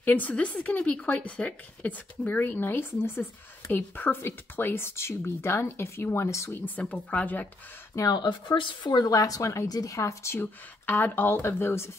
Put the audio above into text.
And so this is going to be quite thick. It's very nice, and this is a perfect place to be done if you want a sweet and simple project. Now, of course, for the last one, I did have to add all of those